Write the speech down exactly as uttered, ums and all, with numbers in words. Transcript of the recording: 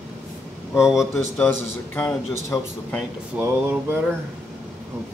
Well, what this does is it kind of just helps the paint to flow a little better.